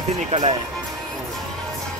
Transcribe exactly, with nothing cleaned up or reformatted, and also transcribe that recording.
निकल आए।